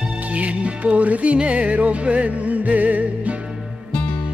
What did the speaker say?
Quien por dinero vende.